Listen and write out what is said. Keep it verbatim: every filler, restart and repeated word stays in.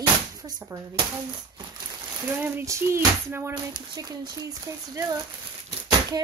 Eat for supper because we don't have any cheese and I want to make a chicken and cheese quesadilla. Okay.